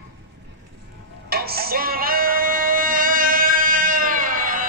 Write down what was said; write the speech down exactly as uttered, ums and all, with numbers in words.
الصلاة.